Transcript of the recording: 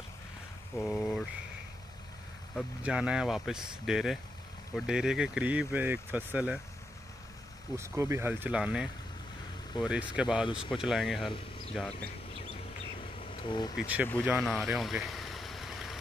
और अब जाना है वापस डेरे, और डेरे के करीब एक फसल है, उसको भी हल चलाने, और इसके बाद उसको चलाएंगे हल जाके। तो पीछे बुझान आ रहे होंगे।